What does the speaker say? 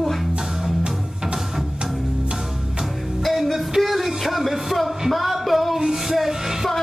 And the feeling coming from my bones says,